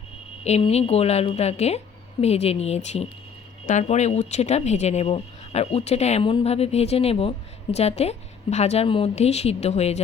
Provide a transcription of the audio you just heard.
এমনি গোল আলুটাকে ভেজে নিয়েছি। তারপরে উচ্ছেটা ভেজে নেব। আর উচ্ছেটা এমনভাবে ভেজে নেব যাতে ভাজার মধ্যেই সিদ্ধ হয়ে যায়।